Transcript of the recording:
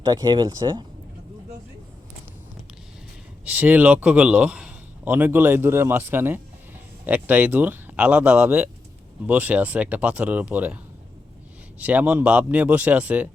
খেয়ে ফেলছে। সে লক্ষ্য করলো অনেকগুলো ইঁদুরের মাঝখানে একটা ইঁদুর আলাদাভাবে বসে আছে একটা পাথরের উপরে। সে এমন ভাব নিয়ে বসে আছে।